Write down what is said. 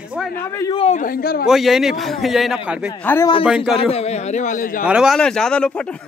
ओए ना बे, यू भयंकर। ओ यही नहीं, यही ना फाड़ बे। हरे वाले भयंकर। हरे वाले ज्यादा लो फट।